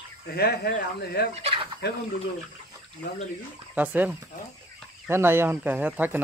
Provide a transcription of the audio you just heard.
হ্যাঁ হ্যাঁ, আপনি হ্যাঁ হ্যাঁ বন্ধু গো, নাম জানি কি? রাসেল? হ্যাঁ নাই, এখনকার হ্যাঁ থাকে না।